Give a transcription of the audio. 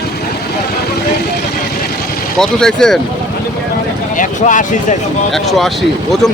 কত চাইছেন? 180 চাইছি। 180। ওজন?